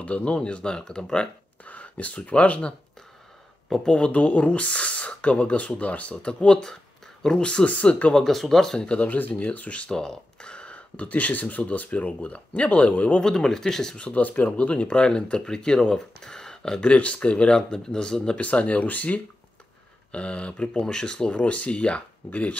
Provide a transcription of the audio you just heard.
Ну, не знаю, как там правильно, не суть важно. По поводу русского государства. Так вот, русского государства никогда в жизни не существовало. До 1721 года. Не было его. Его выдумали в 1721 году, неправильно интерпретировав греческий вариант написания Руси при помощи слов «Россия», греческого.